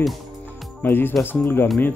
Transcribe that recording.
Mas isso vai ser um ligamento.